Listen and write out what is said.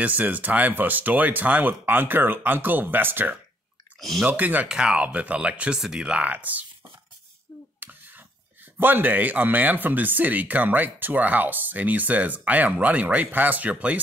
This is time for story time with Uncle Vester. Milking a cow with electricity lights. One day, a man from the city come right to our house, and he says, I am running right past your place.